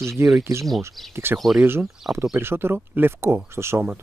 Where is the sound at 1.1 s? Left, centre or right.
Right.